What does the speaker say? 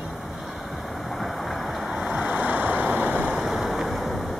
(no speech)